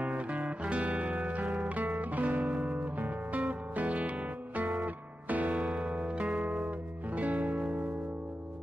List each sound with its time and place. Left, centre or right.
0.0 s music: right